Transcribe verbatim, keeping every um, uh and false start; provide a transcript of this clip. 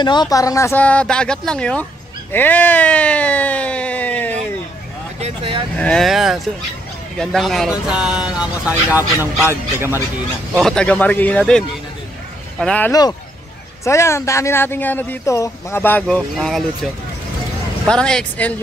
No, parang nasa dagat lang yun. Eh! Ayan. So, gandang araw. Sa ako sa akin kahapon ng pag, taga Marikina. Oh, taga Marikina din. Panalo. So ayan, ang dami nating ano dito, mga bago, mga kalucho. Parang X L.